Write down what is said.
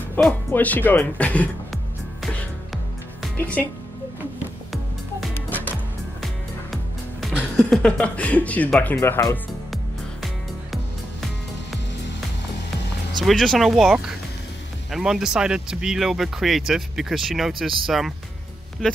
Oh, where's she going? Pixie. She's back in the house. So we're just on a walk, and Mon decided to be a little bit creative because she noticed some little